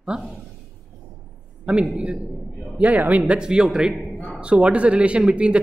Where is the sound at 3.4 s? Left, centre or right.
Centre.